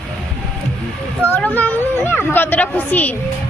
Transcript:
তোরও মামুনি। কতটা খুশি?